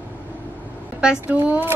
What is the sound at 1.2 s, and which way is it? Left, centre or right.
Speech, right.